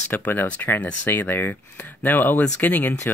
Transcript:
Up what I was trying to say there. Now, I was getting into